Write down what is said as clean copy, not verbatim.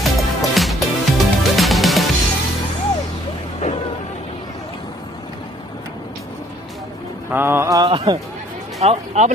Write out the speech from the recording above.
हाँ, अब।